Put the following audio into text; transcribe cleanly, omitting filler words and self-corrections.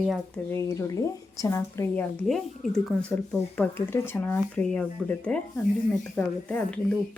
ಆಗ್ತದೆ ಈರುಳ್ಳಿ ಚೆನ್ನಾಗಿ ಫ್ರೈ ಆಗಲಿ. ಇದಕ್ಕೊಂದು ಸ್ವಲ್ಪ ಉಪ್ಪು ಹಾಕಿದರೆ ಚೆನ್ನಾಗಿ ಫ್ರೈ ಆಗಿಬಿಡುತ್ತೆ, ಅಂದರೆ ಮೆತ್ತಗಾಗುತ್ತೆ. ಅದರಿಂದ ಉಪ್ಪು.